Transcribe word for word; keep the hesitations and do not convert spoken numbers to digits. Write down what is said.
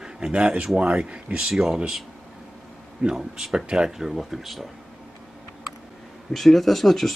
And that is why you see all this, you know, spectacular looking stuff. You see that? That's not just